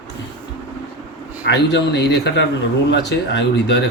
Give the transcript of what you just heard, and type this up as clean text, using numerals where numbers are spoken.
আয়ু যেমন এই রেখাটার রোল আছে, আয়ু হৃদয়।